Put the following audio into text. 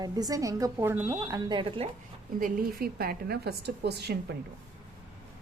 Design எங்கே போடணுமோ அந்த இடத்துல இந்த லீஃபி பேட்டர்னை ஃபஸ்ட்டு பொசிஷன் பண்ணிவிடுவோம்.